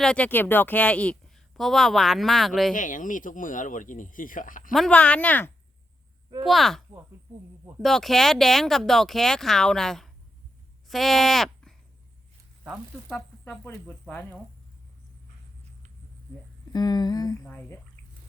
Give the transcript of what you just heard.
เราจะเก็บดอกแคอีก เพราะว่าหวานมากเลย แค่ยังมีทุกมื้อแล้วบ่กินนี่ มันหวานน่ะพวก พวกเป็นปุ่มอยู่พวก ดอกแคแดงกับดอกแคขาวนะแซ่บ ตำตุ๊บตับตุ๊บตับบ่ได้เบิดฝาเนี่ยเอา อืม ในเด้อ